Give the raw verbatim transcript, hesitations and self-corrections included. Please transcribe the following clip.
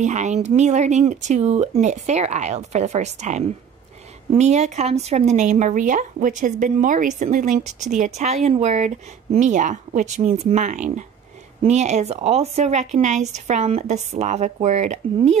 Behind me learning to knit Fair Isle for the first time. Mia comes from the name Maria, which has been more recently linked to the Italian word mia, which means mine. Mia is also recognized from the Slavic word mila,